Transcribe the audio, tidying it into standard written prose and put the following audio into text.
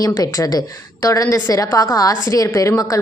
பெற்றது. தொடர்ந்து சிறப்பாக ஆசிரியர் பெருமக்கள்.